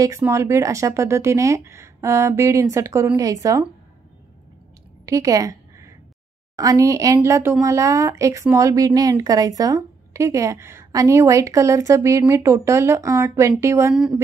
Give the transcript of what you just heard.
एक स्मॉल बीड अशा पद्धतीने बीड इन्सर्ट करून घ्यायचं, ठीक आहे. आणि एंडला तुम्हाला एक स्मॉल बीडने एंड करायचं, ठीक आहे. आणि व्हाईट कलरचं बीड मी टोटल 21.